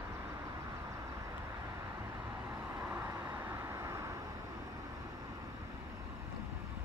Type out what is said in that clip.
(no speech)